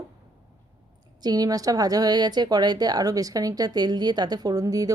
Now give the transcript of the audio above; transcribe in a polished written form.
চিংড়ি মাছটা ভাজা হয়ে গেছে। কড়াইতে আরও বেশ খানিকটা তেল দিয়ে তাতে ফোড়ন দিয়ে দেবো।